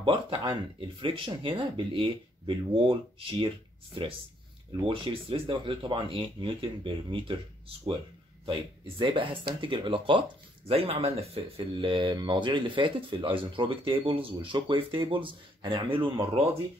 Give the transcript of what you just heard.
عبرت عن ال friction هنا بالايه؟ بال wall shear stress. ال wall shear stress ده وحدته طبعا إيه؟ newton per meter square. طيب إزاي بقى هستنتج العلاقات؟ زي ما عملنا في المواضيع اللي فاتت في ال isentropic tables وال shock wave tables، هنعمله المرة دي.